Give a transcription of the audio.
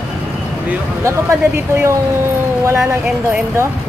Natupad na dito yung wala ng endo-endo?